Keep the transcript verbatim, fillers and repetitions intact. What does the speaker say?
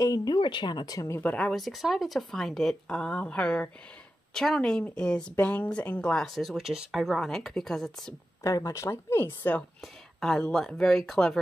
A newer channel to me, but I was excited to find it. Um, her channel name is Bangs and Glasses, which is ironic because it's very much like me. So, uh, very clever.